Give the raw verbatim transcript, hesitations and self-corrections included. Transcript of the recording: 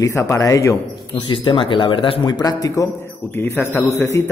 Utiliza para ello un sistema que la verdad es muy práctico, utiliza esta lucecita.